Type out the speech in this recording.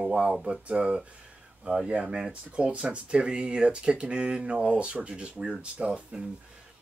While, but yeah, man, it's the cold sensitivity that's kicking in, all sorts of just weird stuff. And